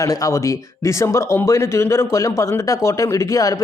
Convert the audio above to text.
അവധി. ഡിസംബർ 9-ന് തിരുവനന്തപുരം, കൊല്ലം, പത്തനംതിട്ട, കോട്ടയം, ഇടുക്കി, ആലപ്പുഴ.